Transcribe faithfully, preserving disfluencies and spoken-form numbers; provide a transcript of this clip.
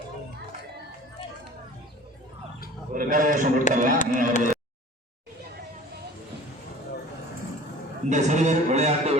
ஒரு கரகோஷம் கொடுத்துடலாம். அவர்கள் இந்த சிறுவர் விளையாட்டு.